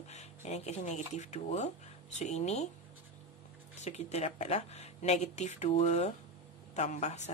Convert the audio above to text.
And kat sini negatif 2. So ini, so kita dapatlah negatif 2 tambah 1.